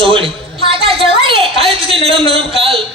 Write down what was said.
जवळ आहे. माझा जवळ आहे. काय तुझे नरम नरम काल.